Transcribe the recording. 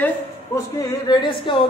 उसकी रेडियस क्या होगी?